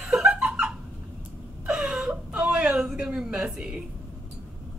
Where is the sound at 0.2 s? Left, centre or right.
Centre.